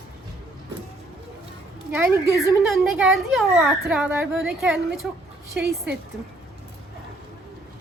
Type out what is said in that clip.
Yani gözümün önüne geldi ya o hatıralar, böyle kendime çok şey hissettim.